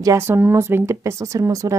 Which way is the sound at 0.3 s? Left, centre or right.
Right.